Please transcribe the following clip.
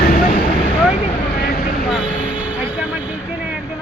ওই একদিন বা আজকে আমার ডিউটি নেই, একজন।